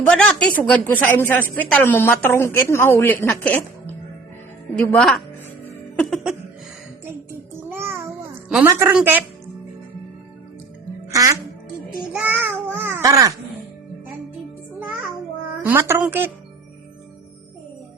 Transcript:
Ba dati, sugad ko sa imo sa ospital, mamatrong kit, mahuli na kit. Di ba? Nagtitinawa. Mamatrong kit? Ha? Nagtitinawa. Tara. Nagtitinawa. Mamatrong kit.